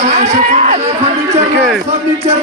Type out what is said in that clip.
Furniture.